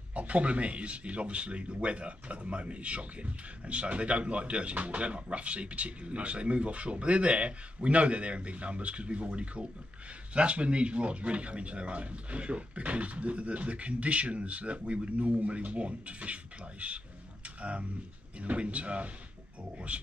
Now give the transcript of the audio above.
Our problem is obviously the weather at the moment is shocking, and so they don't like dirty water, they don't like rough sea particularly, so they move offshore. But they're there, we know they're there in big numbers because we've already caught them. So that's when these rods really come into their own, because the conditions that we would normally want to fish for plaice in the winter or